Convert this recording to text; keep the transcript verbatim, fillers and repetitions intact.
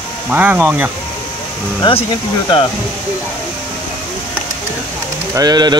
Má ngon nha. Ừ. Ano signal computer? Đừng, đừng,